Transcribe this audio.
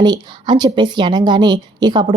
అని చెప్పేసి అనగానే ఇక అప్పుడు.